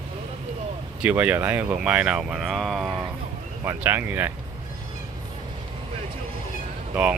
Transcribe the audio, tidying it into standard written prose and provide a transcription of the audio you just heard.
Chưa bao giờ thấy vườn mai nào mà nó hoành tráng như này. Toàn.